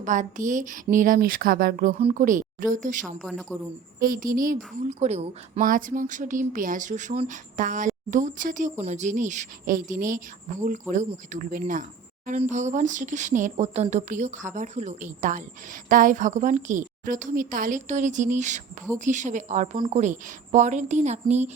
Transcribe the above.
বাদ দিয়ে নিরামিষ খাবার গ্রহণ করে ব্রত সম্পন্ন করুন। এই দিনে ভুল করেও মাছ, মাংস, ডিম, পেঁয়াজ, রসুন, তাল, দুধ জাতীয় কোনো জিনিস এই দিনে ভুল করেও মুখে তুলবেন না, কারণ ভগবান শ্রীকৃষ্ণের অত্যন্ত প্রিয় খাবার হলো এই তাল। তাই ভগবানকে প্রথমে তালের তৈরি জিনিস ভোগ হিসাবে অর্পণ করে পরের দিন আপনি